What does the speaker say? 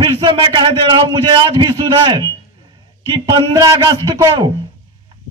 फिर से मैं कह दे रहा हूं, मुझे आज भी सुध है कि 15 अगस्त को।